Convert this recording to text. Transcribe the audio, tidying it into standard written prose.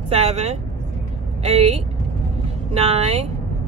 7, 8, 9,